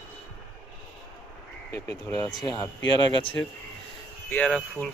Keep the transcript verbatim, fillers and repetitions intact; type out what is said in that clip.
পেঁপে ধরে আছে। আর পেয়ারা গাছে পেয়ারা ফুল।